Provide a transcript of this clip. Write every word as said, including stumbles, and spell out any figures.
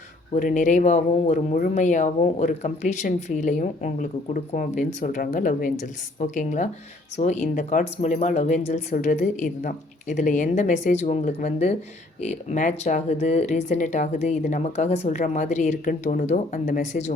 ஒரு நிறைவாகவும் ஒரு முழுமையாகவும் ஒரு கம்ப்ளீஷன் ஃபீலையும் உங்களுக்கு கொடுக்கும் அப்படின்னு சொல்கிறாங்க லவ் ஏஞ்சல்ஸ். ஓகேங்களா? ஸோ இந்த கார்ட்ஸ் மூலிமா லவ் ஏஞ்சல்ஸ் சொல்கிறது இதுதான். இதில் எந்த மெசேஜ் உங்களுக்கு வந்து மேட்ச் ஆகுது, ரீசனேட் ஆகுது, இது நமக்காக சொல்கிற மாதிரி இருக்குன்னு தோணுதோ அந்த மெசேஜ்.